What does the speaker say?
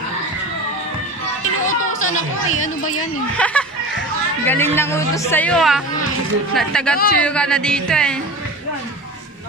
Inuutosan ako eh. Ano ba yan eh? Galing ng utos sa'yo ah. Nagtagatsuyo ka na dito eh.